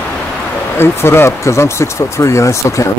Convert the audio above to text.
8 foot up, because I'm 6'3" and I still can't.